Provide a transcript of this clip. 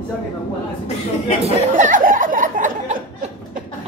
Inakuwa.